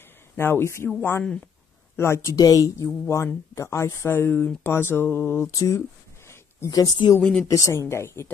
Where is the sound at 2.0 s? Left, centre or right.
Left.